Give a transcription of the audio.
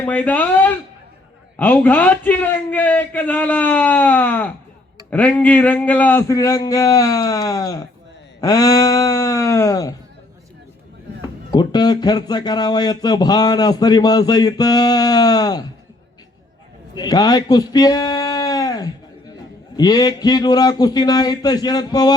मैदान अवघाची रंग एक झाला, रंगी रंगला श्रीरंग. कुठं खर्च करावा याच भान असणारी माणसं इथं. काय कुस्ती आहे, एक ही नुरा कुस्ती नाही तर शरद पवार.